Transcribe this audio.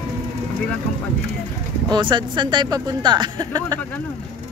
Kabilang kumpanya yan. Oh, saan tayo papunta? Doon pag ano.